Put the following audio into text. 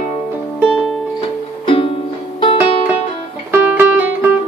(no speech)